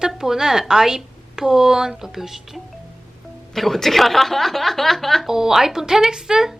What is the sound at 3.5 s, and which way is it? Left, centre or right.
Speech, centre.